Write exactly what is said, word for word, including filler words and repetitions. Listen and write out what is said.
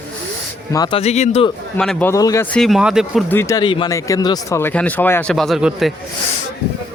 মাতাজি কিন্তু মানে বদলগাছি মহাদেবপুর দুইটারই মানে কেন্দ্রস্থল, এখানে সবাই আসে বাজার করতে।